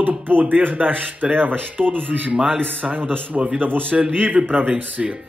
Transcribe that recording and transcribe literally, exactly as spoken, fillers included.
O poder das trevas, todos os males saiam da sua vida. Você é livre para vencer.